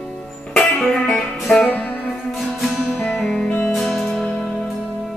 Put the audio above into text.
(no speech)